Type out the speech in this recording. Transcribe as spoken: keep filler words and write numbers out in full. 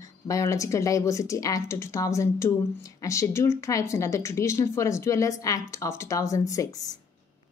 Biological Diversity Act of two thousand two, and Scheduled Tribes and Other Traditional Forest Dwellers Act of two thousand six.